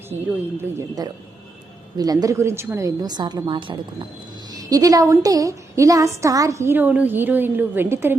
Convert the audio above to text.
హీరోయిన్లు ఎందరో. వీళ్ళందరి గురించి మనం ఎన్నోసార్లు మాట్లాడుకున్నాం. ఇదిలా ఉంటే ఇలా స్టార్ హీరోలు హీరోయిన్లు వెండితెర.